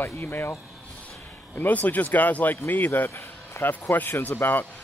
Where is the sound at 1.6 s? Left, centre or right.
Left.